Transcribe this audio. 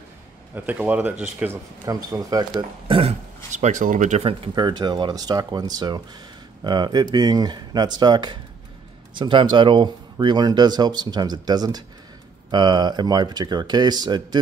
I think a lot of that just because it comes from the fact that this bike's a little bit different compared to a lot of the stock ones. So it being not stock, sometimes idle relearn does help, sometimes it doesn't. In my particular case, I did